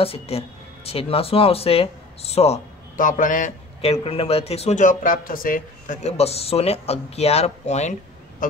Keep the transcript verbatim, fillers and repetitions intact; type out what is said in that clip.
સિત્તેર છેદમાં શું આવશે? સો. તો આપણને કેલ્ક્યુલેટરની મદદથી શું જવાબ પ્રાપ્ત થશે? તો કે બસો ને અગિયાર પોઈન્ટ.